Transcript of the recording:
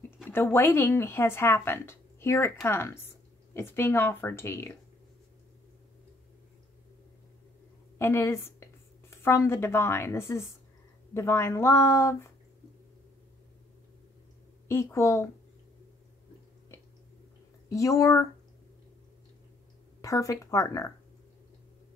The waiting has happened. Here it comes. It's being offered to you. And it is from the divine. This is divine love equal your perfect partner.